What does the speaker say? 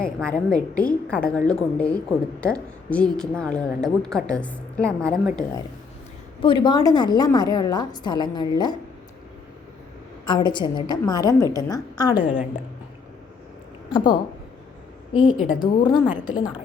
മരം വെട്ടി കടകളിൽ കൊണ്ടുപോയി കൊടുത്ത് ജീവിക്കുന്ന ആളുകളുണ്ട്, വുഡ് കട്ടേഴ്സ് അല്ലേ, മരം വെട്ടുകാർ. അപ്പോൾ ഒരുപാട് നല്ല മരമുള്ള സ്ഥലങ്ങളിൽ അവിടെ ചെന്നിട്ട് മരം വെട്ടുന്ന ആളുകളുണ്ട്. അപ്പോൾ ഈ ഇടതൂർന്ന മരത്തിൽ നിറയെ.